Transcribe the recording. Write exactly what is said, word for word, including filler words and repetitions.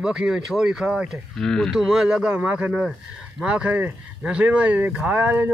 बखियां छोड़ी खड़ा थे। उतू मैं लगा माखे न माखे नसीमा घर आले।